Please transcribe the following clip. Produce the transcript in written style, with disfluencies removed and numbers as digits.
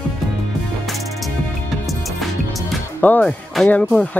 Rồi, anh em hãy.